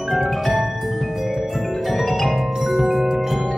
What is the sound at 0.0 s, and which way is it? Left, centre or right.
Music, centre.